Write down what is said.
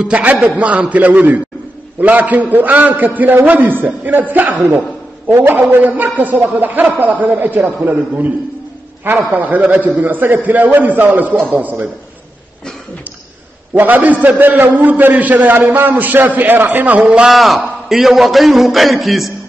Mutacabad ma ahan tilaawadeedu, laakiin qur-aanka tilaawadiisa inaad iska akrido oo waxa weeyaan mar kastood akrido xarafkaad akridaba ajaraad kuleeda gooniya, xarafkaad akridaba ajar gooniya, isaga tilaawadiisaaba laysku addoonsaday. Waqad istadalla wuu daliishaday alimaamu Shaafici raximahullah iyo wa kayruhu qayrkiis.